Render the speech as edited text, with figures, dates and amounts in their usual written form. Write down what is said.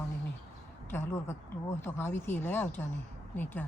นี่ นี่จ้ะ ล้วนก็ โอ้ย ต้องหาวิธีแล้วจ้ะ นี่ นี่จ้ะ